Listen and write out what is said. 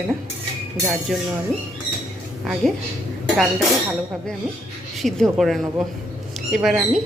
না, যার জন্য আমি আগে ডালটাকে ভালোভাবে আমি সিদ্ধ করে নেব। এবার আমি